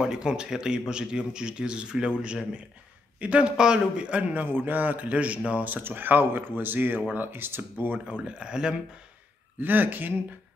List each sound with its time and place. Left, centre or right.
0.0 s a man's voice: centre; by 7.6 s right
8.1 s speech: right
9.6 s speech: right